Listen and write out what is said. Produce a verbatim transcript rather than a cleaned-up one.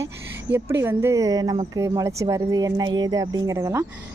எப்படி வந்து நமக்கு முளைச்சி வருது, என்ன ஏது அப்படிங்கிறதெல்லாம்.